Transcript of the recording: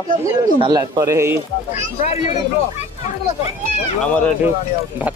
Salad ପରେ ହେଇ ଆମର ଏଠୁ।